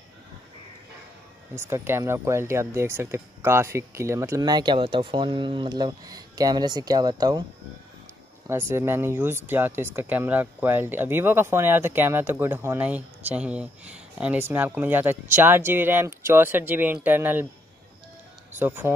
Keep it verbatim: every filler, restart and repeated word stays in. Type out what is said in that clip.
इसका camera quality आप देख सकते हैं काफ़ी क्लियर, मतलब मैं क्या बताऊँ फ़ोन मतलब कैमरे से क्या बताऊँ, वैसे मैंने यूज़ किया तो इसका कैमरा क्वालिटी, अब वीवो का फ़ोन है यार तो कैमरा तो गुड होना ही चाहिए। एंड इसमें आपको मिल जाता है चार G B RAM, चौंसठ G B internal. So phone.